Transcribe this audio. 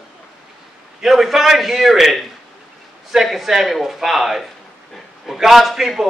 You know, we find here in 2 Samuel 5, where God's people